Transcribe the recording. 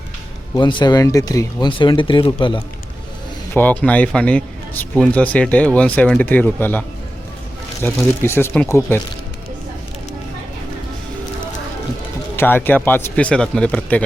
173, 173 रुपयाला. Fork, knife आणि स्पूनचा set आहे 173 रुपयाला. त्यातमध्ये पीसेस पण खूप आहेत. चार किंवा पाच पीस आहेत आतमध्ये प्रत्येक.